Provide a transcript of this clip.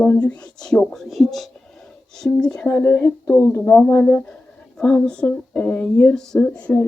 Baloncuk hiç yok. Hiç. Şimdi kenarları hep doldu. Normalde fanusun yarısı şöyle.